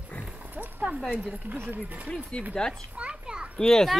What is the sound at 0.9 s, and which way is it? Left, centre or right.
Speech, right.